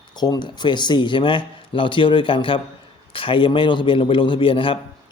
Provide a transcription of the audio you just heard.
โครงเฟส4ใช่ไหมเราเที่ยวด้วยกันครับ ใครยังไม่ลงทะเบียนลงไปลงทะเบียนนะครับ